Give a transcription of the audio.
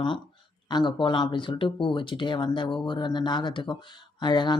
அங்கே போகலாம் அப்படின்னு சொல்லிட்டு பூ வச்சுட்டே வந்தேன். ஒவ்வொரு அந்த நாகத்துக்கும் அழகாக.